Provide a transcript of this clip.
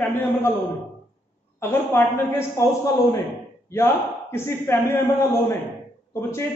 Family member का loan है, अगर पार्टनर के स्पाउस का लोन है या किसी फैमिली मेंबर का लोन है, तो बच्चे।